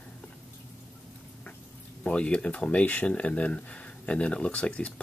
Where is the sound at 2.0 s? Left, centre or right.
Left.